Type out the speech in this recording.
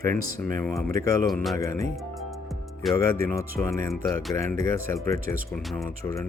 Friends, మేము అమెరికాలో ఉన్నా కానీ యోగా దినోత్సవాన్ని ఎంత గ్రాండ్గా సెలబ్రేట్ చేసుకుంటున్నామో చూడండి.